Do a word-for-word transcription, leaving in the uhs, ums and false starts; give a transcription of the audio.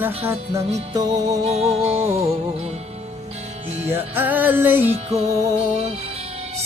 Lahat ng ito iaalay ko.